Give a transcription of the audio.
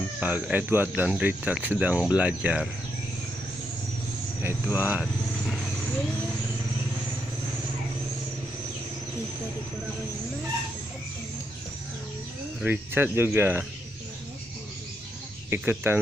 Pak Edward dan Richard sedang belajar. Edward. 3 dikurang 5. Richard juga ikutan.